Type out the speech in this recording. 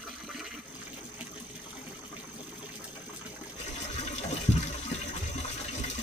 (no speech)